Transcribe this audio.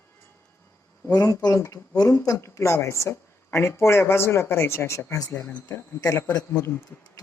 वरून पण तूप लावायचं आणि पोळ्या बाजूला करायच्या अशा भाजल्यानंतर आणि त्याला परत मधून तूप.